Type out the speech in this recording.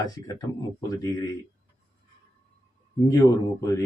ராசி கட்டம் 30 டிகிரி, இங்கே ஒரு 30.